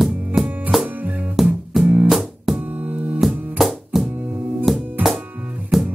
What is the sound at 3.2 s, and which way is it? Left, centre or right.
Music, centre.